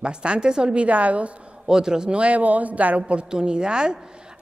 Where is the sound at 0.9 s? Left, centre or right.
Right.